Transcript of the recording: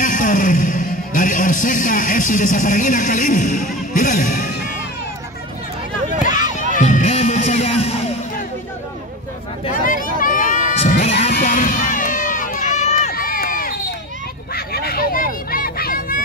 Dari Orseka FC Desa Parangina kali ini. Kita lihat. Berebut saja. Saudara Akbar.